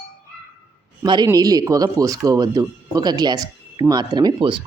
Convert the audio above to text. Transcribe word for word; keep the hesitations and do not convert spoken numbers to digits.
మరి నీళ్ళు ఎక్కువగా పోసుకోవద్దు, ఒక గ్లాస్ మాత్రమే పోసుకో.